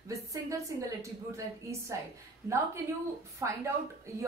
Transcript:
with single, single attribute at each side. Now can you find out